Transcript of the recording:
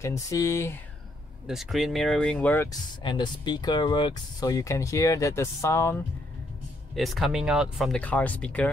Can see the screen mirroring works and the speaker works, so you can hear that the sound is coming out from the car speaker.